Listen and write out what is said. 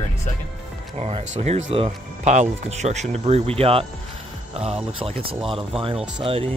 Any second. All right, so here's the pile of construction debris we got. Looks like it's a lot of vinyl siding.